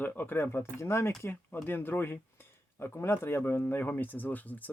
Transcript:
Окремо плати динаміки, один, другий. Акумулятор я би на його місці залишив.